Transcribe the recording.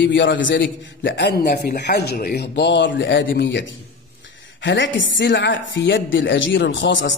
بيرى كذلك؟ لأن في الحجر إهدار لآدميته. هلاك السلعة في يد الأجير الخاص.